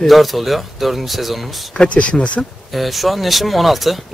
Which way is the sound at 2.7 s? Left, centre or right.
Centre.